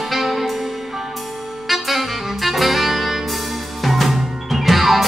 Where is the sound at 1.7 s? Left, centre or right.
Centre.